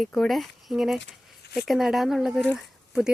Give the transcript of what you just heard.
കൂടെ ഇങ്ങനെ ഒക്കെ നടാന്നുള്ളതൊരു പുതിയ.